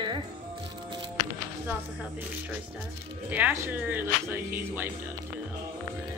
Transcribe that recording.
Here is also helping destroy stuff. Dasher looks like he's wiped out too.